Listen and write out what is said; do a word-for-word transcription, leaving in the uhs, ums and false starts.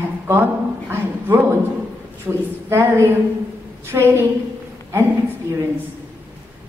Have gone, I have grown through its value, training, and experience.